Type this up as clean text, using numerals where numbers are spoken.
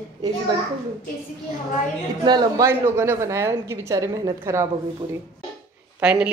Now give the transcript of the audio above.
AC बंद कर दूँ? एसी की हवा। इतना लंबा इन लोगों ने बनाया, उनकी बेचारे मेहनत खराब हो गई पूरी। फाइनली।